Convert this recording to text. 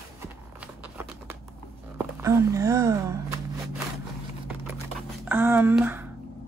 Oh no.